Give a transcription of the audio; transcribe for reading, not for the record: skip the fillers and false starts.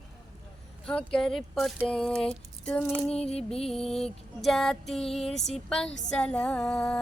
হকের পথে তুমি নির্ভীক জাতির সিপাহসালার।